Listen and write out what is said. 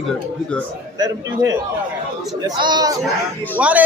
Good. He good. Let him do him. Yes. Why they?